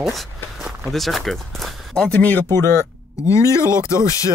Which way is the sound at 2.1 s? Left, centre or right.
Left.